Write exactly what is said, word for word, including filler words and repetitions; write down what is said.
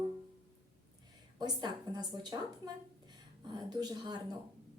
Ось так вона звучатиме. Дуже гарно.